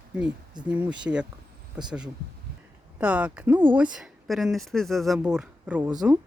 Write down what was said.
Ні, зніму ще, як посажу. Так, ну ось, перенесли за забор розу.